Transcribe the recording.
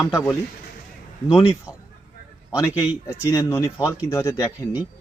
নামটা বলি, ননি ফল। অনেকেই চিনেন ননি ফল, কিন্তু হয়তো দেখেননি।